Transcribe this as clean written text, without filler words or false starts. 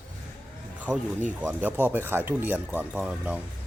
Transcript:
เขาอยู่นี่ก่อน เดี๋ยวพ่อไปขายทุเรียนก่อนพ่อแม่พี่น้อง